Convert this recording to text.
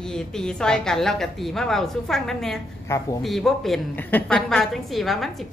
ตีซอยกัน แล้วก็ตีมาเว้าสู่ฟังนำแหน่ ครับผม ตีบ่เป็น ฝันว่าจังซี่ว่ามันสิ